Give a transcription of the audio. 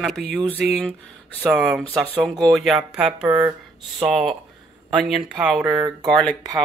Gonna be using some Sazon Goya, pepper, salt, onion powder, garlic powder.